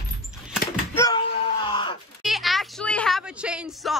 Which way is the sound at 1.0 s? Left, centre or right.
Centre.